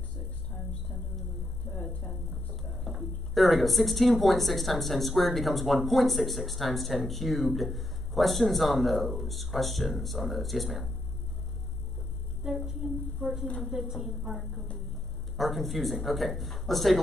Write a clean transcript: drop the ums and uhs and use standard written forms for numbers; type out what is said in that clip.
6 times 10 to the 10 cubed. There we go. 16.6 times 10 squared becomes 1.66 times 10 cubed. Questions on those? Questions on those? Yes, ma'am. 13, 14, and 15 are confusing. Are confusing. Okay, let's take a